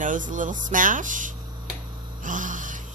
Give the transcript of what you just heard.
Nose a little smash. Ah,